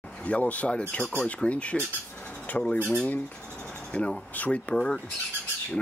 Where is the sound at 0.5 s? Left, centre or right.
Centre.